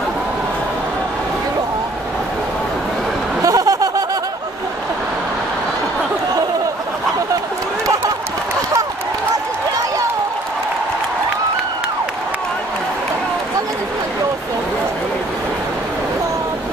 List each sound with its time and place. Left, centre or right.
3.4 s snicker: right